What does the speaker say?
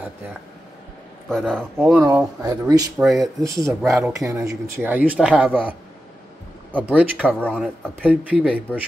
That there. But all in all, I had to respray it. This is a rattle can, as you can see. I used to have a bridge cover on it, a P-Bay bridge